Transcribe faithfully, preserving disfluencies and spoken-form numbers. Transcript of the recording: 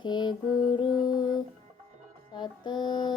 Waheguru. Sat.